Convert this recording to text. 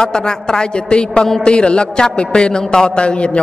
តនត្រ័យជាទីពឹងទីរលឹកចាប់ពីពេលនឹងតទៅញាតិញោម។